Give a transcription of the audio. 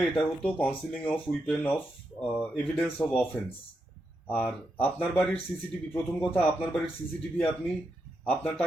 এটা হতো concealing of weapon of evidence of offence. আর আপনার বাড়ির সিসিটিভি, প্রথম কথা, আপনার বাড়ির সিসিটিভি আপনি আপনার।